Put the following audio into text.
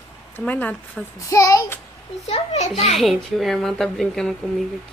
Não tem mais nada pra fazer. Sei. Isso é verdade. Gente, minha irmã tá brincando comigo aqui.